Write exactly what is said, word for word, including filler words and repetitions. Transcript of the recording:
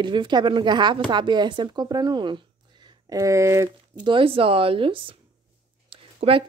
Ele vive quebrando garrafa, sabe? É sempre comprando uma. É, dois óleos. Como é que